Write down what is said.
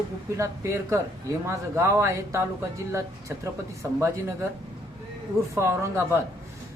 गोपीनाथ पेरकर हे माझं गाव आहे, तालुका जिल्हा छत्रपती संभाजीनगर उर्फ औरंगाबाद.